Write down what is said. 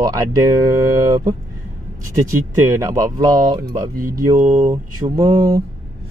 Ada apa, cita-cita nak buat vlog, nak buat video. Cuma